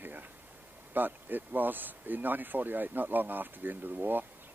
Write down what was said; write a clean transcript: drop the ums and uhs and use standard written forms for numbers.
Here. But it was in 1948, not long after the end of the war,